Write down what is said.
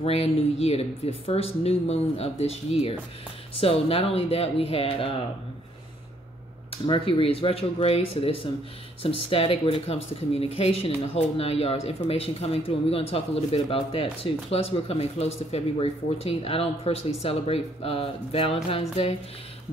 Brand new year, the first new moon of this year. So not only that, we had Mercury is retrograde, so there's some static when it comes to communication and the whole nine yards, information coming through, and we're going to talk a little bit about that too. Plus, we're coming close to February 14th. I don't personally celebrate Valentine's Day,